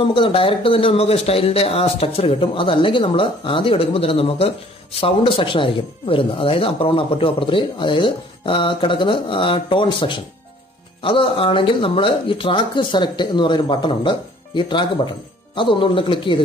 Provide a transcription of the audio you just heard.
നമുക്ക് ഡയറക്റ്റ് തന്നെ നമുക്ക് സ്റ്റൈലിന്റെ ആ സ്ട്രക്ചർ കിട്ടും. അതല്ലെങ്കിൽ നമ്മൾ ആദ്യം എടുക്കുമ്പോൾ തന്നെ നമുക്ക് സൗണ്ട് സെക്ഷൻ ആയിരിക്കും വരുന്നത്. അതായത് upper 1, upper 2, upper 3, അതായത് കിടക്കുന്ന ടോൺ സെക്ഷൻ. അത് ആണെങ്കിൽ നമ്മൾ ഈ ട്രാക്ക് സെലക്ട് എന്ന് പറയുന്ന ബട്ടണുണ്ട്, ഈ ട്രാക്ക് ബട്ടൺ, അതൊന്നുകൂടെ ക്ലിക്ക് ചെയ്ത്.